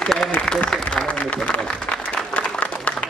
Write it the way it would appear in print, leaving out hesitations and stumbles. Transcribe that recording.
كانت كسب علامة النصر.